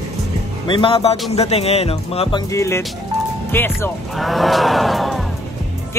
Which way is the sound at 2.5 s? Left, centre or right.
Centre.